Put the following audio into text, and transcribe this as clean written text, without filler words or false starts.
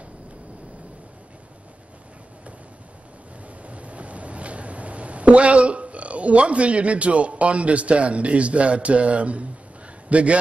Well, one thing you need to understand is that the